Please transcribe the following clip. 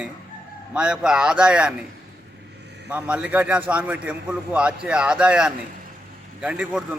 మా యొక్క ఆదాయాన్ని, మా మల్లికార్జున స్వామి టెంపుల్కు వచ్చే ఆదాయాన్ని గండి కొడుతున్నారు.